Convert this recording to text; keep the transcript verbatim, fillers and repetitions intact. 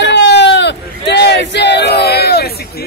Terceiro!